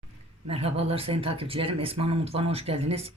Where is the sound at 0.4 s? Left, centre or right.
Centre.